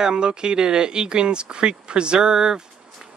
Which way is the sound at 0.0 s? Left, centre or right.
Right.